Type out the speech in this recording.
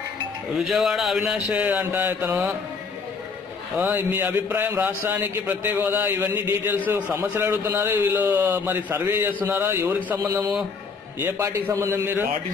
విజయవాడ అవినాష్ అంట ఇతను. మీ అభిప్రాయం రాష్ట్రానికి ప్రత్యేక హోదా ఇవన్నీ డీటెయిల్స్ సమస్యలు అడుగుతున్నారు వీళ్ళు. మరి సర్వే చేస్తున్నారా? ఎవరికి సంబంధము? ఏ పార్టీకి సంబంధం మీరు? పార్టీ.